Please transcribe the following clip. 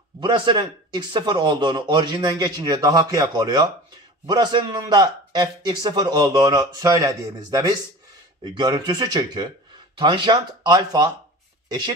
Burasının x0 olduğunu orijinden geçince daha kıyak oluyor. Burasının da f x0 olduğunu söylediğimizde biz görüntüsü çünkü tanjant alfa eşit.